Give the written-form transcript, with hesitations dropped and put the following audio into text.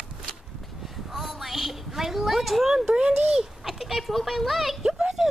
Oh, my leg. What's wrong, Brandy? I think I broke my leg. You broke your